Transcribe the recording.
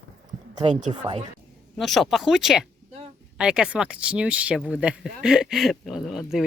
25. Ну що, пахуче? Да. А яке смачнюще буде. От, диви.